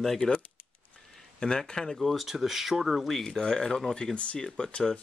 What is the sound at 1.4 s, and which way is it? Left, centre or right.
Speech, centre.